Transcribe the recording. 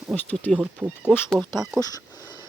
Ось тут Ігор пообкошував також.